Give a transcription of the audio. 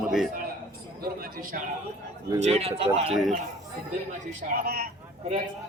मध्ये सुंदर माझी शाळा. वेगवेगळ्या प्रकारचे सुंदर माझी शाळा. खरंच.